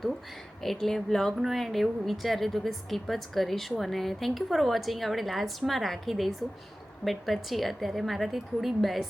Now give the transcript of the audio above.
એટલે વ્લોગનો એન્ડ એવું વિચાર્યું હતું કે સ્કીપ જ કરીશું અને thank you for watching આપણે લાસ્ટમાં રાખી દઈશું, બટ પછી અત્યારે મારાથી થોડી બેસ.